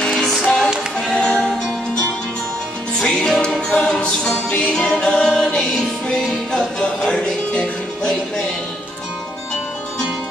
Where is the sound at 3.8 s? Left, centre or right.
Left.